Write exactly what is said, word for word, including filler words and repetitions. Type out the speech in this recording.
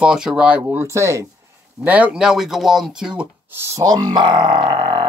Shirai will retain. Now, now we go on to Summer.